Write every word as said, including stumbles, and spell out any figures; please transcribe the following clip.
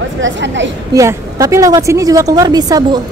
Oh, sebelah sana ya. Iya, tapi lewat sini juga keluar bisa, Bu.